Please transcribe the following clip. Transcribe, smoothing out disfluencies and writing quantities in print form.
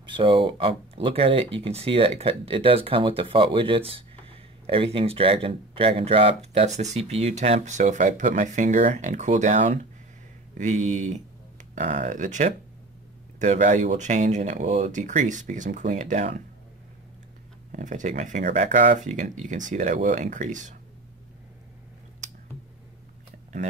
So I'll look at it. You can see that it does come with default widgets. Everything's drag and drop. That's the CPU temp. So if I put my finger and cool down the chip, the value will change and it will decrease because I'm cooling it down. And if I take my finger back off, you can see that it will increase. And